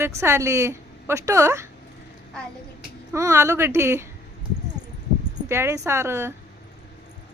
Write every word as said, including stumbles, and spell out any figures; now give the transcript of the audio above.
ಸಾಲಿ ಅಷ್ಟು. ಆಲೂಗಡ್ಡಿ. ಹ್ಞೂ, ಆಲೂಗಡ್ಡಿ, ಬ್ಯಾಳಿ ಸಾರು.